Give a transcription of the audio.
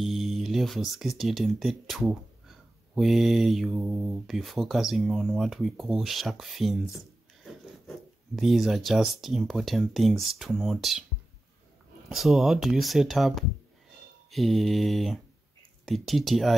Level 68 and 32, where you be focusing on what we call Sharkfins. These are just important things to note. So how do you set up the TTI?